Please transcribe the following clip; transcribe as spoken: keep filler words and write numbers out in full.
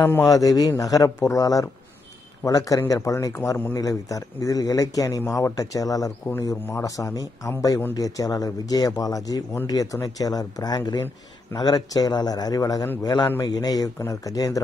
மாதேவி, நகர பொருளாளர் வழக்கறிஞர் பழனிக்குமார் முன்னிலை வகித்தார். இதில் இலக்கிய அணி மாவட்ட செயலாளர் கூனியூர் மாடசாமி, அம்பை ஒன்றிய செயலாளர் விஜய பாலாஜி, ஒன்றிய துணைச் செயலாளர் பிராங்க்லின், நகரச் செயலாளர் அறிவழகன், வேளாண்மை இணை இயக்குநர் கஜேந்திர.